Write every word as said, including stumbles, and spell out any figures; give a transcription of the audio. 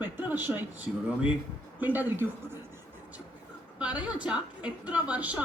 എത്ര വർഷമായി? ശിവകാമി. മിണ്ടാതിരിക്കൂ. പറയൂ അച്ഛാ, എത്ര വർഷം?